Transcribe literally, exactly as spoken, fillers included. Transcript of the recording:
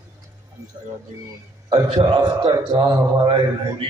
अच्छा अख्तर था हमारा एक मुरीद।